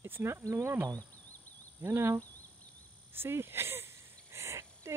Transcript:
It's not normal, you know. See?